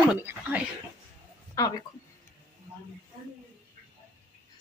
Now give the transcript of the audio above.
ہائے، آ ویکھو۔